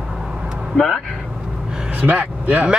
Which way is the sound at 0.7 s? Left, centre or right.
Centre.